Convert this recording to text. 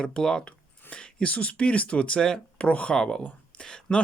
Зарплату. І суспільство це прохавало.